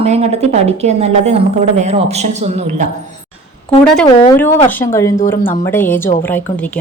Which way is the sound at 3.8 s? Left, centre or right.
Centre.